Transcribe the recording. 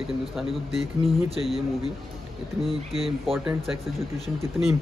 हिंदुस्तानी को देखनी ही चाहिए मूवी, इतनी कि important sex education कितनी।